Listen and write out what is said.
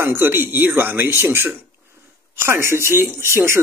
各地以阮为姓氏。汉时期姓氏。